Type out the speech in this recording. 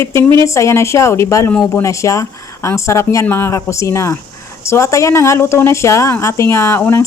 15 minutes, ayan na siya, o diba, lumubo na siya. Ang sarap niyan, mga kakusina. So at ayan na nga, luto na siya. Ang ating unang